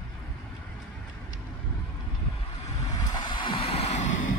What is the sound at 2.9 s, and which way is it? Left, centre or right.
Vehicle, centre.